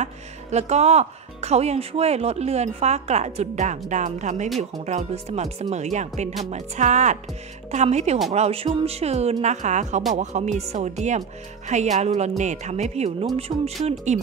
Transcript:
แล้วก็เขายังช่วยลดเลือนฝ้ากระจุดด่างดำทำให้ผิวของเราดูสม่ำเสมออย่างเป็นธรรมชาติทำให้ผิวของเราชุ่มชื้นนะคะ เขาบอกว่าเขามีโซเดียมไฮยาลูโรเนตทำให้ผิวนุ่มชุ่มชื่นอิ่ม